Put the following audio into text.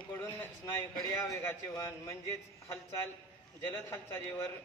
कडून स्नायूकडे आवेगाचे वहन म्हणजेच हालचाल, जलद हालचालीवर.